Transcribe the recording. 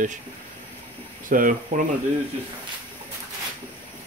So what I'm going to do is just